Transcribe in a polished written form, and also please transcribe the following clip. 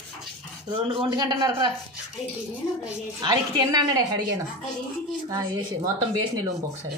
1 గంటన్నర రా. అడిగి తిన్నా అన్నాడే, అడిగాను. వేసి మొత్తం బేసి నీళ్ళు ఒకసారి.